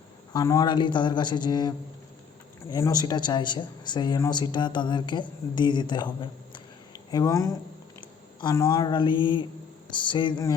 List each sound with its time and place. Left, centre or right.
0.3 s speech: centre
7.1 s speech: centre